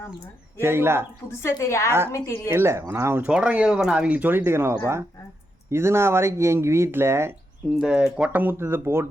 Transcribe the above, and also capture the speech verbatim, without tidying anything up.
சரிங்களா? புதுசா தெரியும், யாருக்குமே தெரியாது. இல்லை, நான் சொல்கிறேன் கேளுப்பா, நான் அவங்களுக்கு சொல்லிட்டு இருக்கிறேன் பாப்பா. இது நான் வரைக்கும் எங்கள் வீட்டில் இந்த கொட்டை முத்தத்தை போட்டு.